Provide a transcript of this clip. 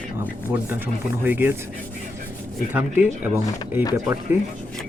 ভোটদান সম্পূর্ণ হয়ে গিয়েছে। এই খামটি এবং এই পেপারটি।